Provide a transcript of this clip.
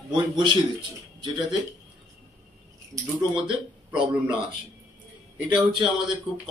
বসিয়ে দিচ্ছি, যেটাতে দুটোর মধ্যে প্রবলেম না আসে। এটা হচ্ছে আমাদের খুব।